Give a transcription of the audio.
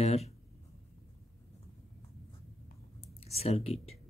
Circuit.